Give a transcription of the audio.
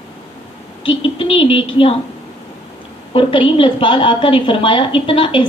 कि इतनी नेकियां, और करीम लजपाल आका ने फरमाया इतना।